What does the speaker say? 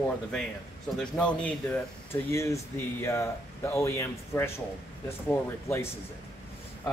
Of the van. So there's no need to use the OEM threshold. This floor replaces it.